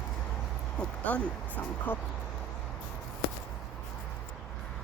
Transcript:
6 ต้น2ครบ